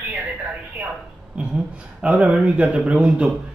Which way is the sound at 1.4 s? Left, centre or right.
Centre.